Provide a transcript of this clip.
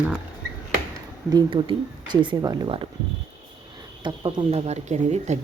దీంతో చేసేవాళ్ళు వారు. తప్పకుండా వారికి అనేది.